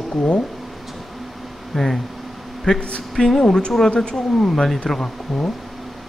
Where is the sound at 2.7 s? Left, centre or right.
Left.